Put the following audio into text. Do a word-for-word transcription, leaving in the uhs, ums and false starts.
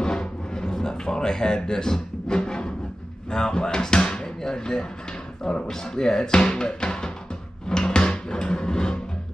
I thought I had this out last time. Maybe I didn't. I thought it was, yeah, it's split. There.